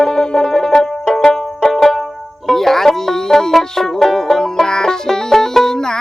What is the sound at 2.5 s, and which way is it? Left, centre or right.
Music, centre.